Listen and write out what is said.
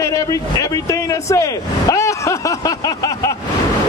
Everything that said.